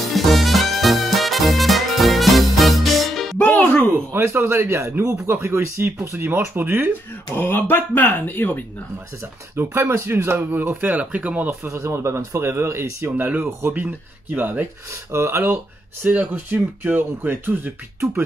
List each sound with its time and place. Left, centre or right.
0.1 s music: centre
3.4 s music: left
4.1 s speech: right
7.3 s speech: left
9.2 s speech: right
10.5 s speech: right
11.6 s speech: right
13.0 s speech: right
14.9 s speech: right